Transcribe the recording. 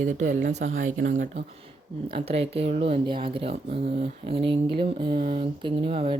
ചെയ്തിട്ടും എല്ലാം സഹായിക്കണം കേട്ടോ. അത്രയൊക്കെ ഉള്ളൂ എന്റെ ആഗ്രഹം. എങ്ങനെയെങ്കിലും കിങ്ങിണി വാവയുടെ.